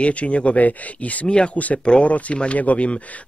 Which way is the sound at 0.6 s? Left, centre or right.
Left.